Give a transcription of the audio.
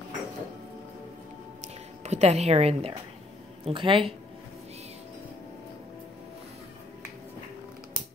Put that hair in there, okay?